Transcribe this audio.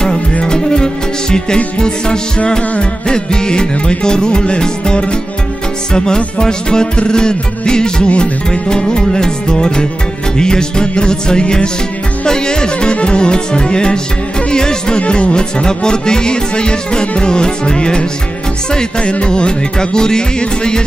Mea. Și te-ai pus așa de bine, măi, dorule, dor, să mă faci bătrân din june, măi, dorule, dor. Ești mândruță, ești, da, ești mândruță, ești, ești mândruță la portiță, ești mândruță, ești, să-i dai lunei ca guriță, ești.